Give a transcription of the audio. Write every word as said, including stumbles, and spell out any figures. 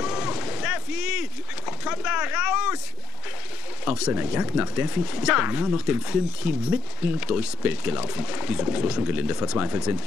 Daffy, komm da raus! Auf seiner Jagd nach Daffy ist Bernard noch dem Filmteam mitten durchs Bild gelaufen, die sowieso schon gelinde verzweifelt sind.